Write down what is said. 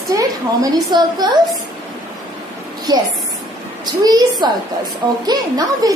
How many circles? Yes, 3 circles. Okay, now we'll